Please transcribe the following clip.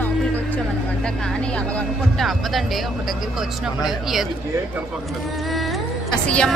లోపలికి వచ్చామన్నమాట. కానీ అలాగ అనుకుంటే అవ్వదండి. ఒక దగ్గరికి వచ్చినప్పుడు సీఎం.